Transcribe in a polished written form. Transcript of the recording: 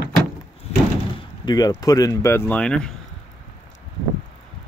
Do got a put in bed liner.